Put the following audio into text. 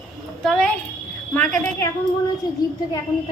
তবে মাকে দেখে এখন মনে হচ্ছে জিভ থেকে এখনই।